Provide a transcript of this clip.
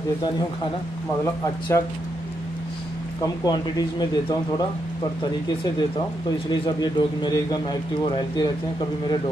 देता नहीं हूँ खाना, मतलब अच्छा कम क्वांटिटीज़ में देता हूँ थोड़ा, पर तरीके से देता हूँ। तो इसलिए सब ये डॉग मेरे एकदम एक्टिव और हेल्थी रहते हैं। कभी मेरे डॉग।